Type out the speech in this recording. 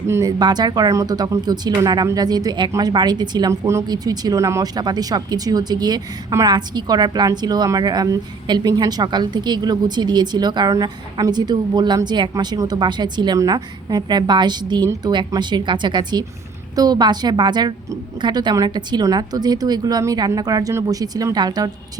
বাজার করার মতো তখন কেউ ছিল না। আর আমরা যেহেতু এক মাস বাড়িতে ছিলাম, কোনো কিছুই ছিল না, মশলাপাতি সব কিছুই হচ্ছে গিয়ে আমার আজকে করার প্ল্যান ছিল। আমার হেল্পিং হ্যান্ড সকাল থেকে এগুলো গুছিয়ে দিয়েছিল, কারণ আমি যেহেতু বললাম যে এক মাসের মতো বাসায় ছিলাম না, প্রায় 22 দিন, তো এক মাসের কাছাকাছি। তো বাসায় বাজার ঘাটও তেমন একটা ছিল না। তো যেহেতু এগুলো আমি রান্না করার জন্য বসিয়েছিলাম, ডালটাও।